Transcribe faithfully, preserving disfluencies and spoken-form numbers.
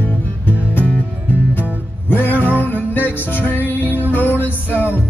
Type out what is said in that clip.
Well, on the next train rolling south.